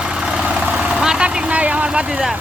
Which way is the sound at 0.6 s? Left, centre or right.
Right.